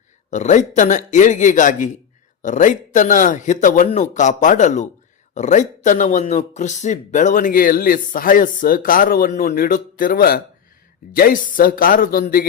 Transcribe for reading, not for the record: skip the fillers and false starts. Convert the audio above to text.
ರೈತನ ಏಳಿಗೆಗಾಗಿ, ರೈತನ ಹಿತವನ್ನು ಕಾಪಾಡಲು, ರೈತನವನ್ನು ಕೃಷಿ ಬೆಳವಣಿಗೆಯಲ್ಲಿ ಸಹಾಯ ಸಹಕಾರವನ್ನು ನೀಡುತ್ತಿರುವ ಜೈ ಸಹಕಾರದೊಂದಿಗೆ.